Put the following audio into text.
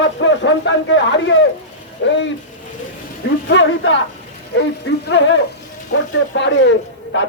মাত্র সন্তানকে হারিয়ে এই বিদ্রোহিতা, এই বিদ্রোহ করতে পারে।